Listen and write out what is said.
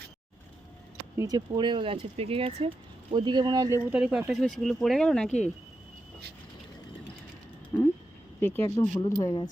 নিচে পড়েও গেছে, পেকে গেছে। ওদিকে মনে হয় লেবু তারি কয়েকটা ছিল, সেগুলো পড়ে গেল নাকি? পেকে একদম হলুদ হয়ে গেছে।